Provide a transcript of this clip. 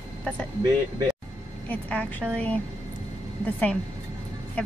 That's it. B. It's actually the same.